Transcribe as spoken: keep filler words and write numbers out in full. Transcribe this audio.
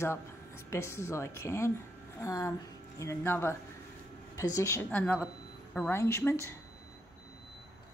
Up as best as I can um, in another position, another arrangement.